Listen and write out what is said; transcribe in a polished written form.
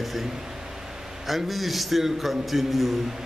Anything. And we still continue.